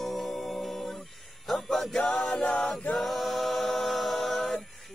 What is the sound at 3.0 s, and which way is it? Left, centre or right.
Choir, centre.